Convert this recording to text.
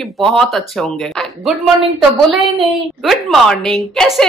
बहुत अच्छे होंगे। गुड मॉर्निंग तो बोले ही नहीं। गुड मॉर्निंग, कैसे?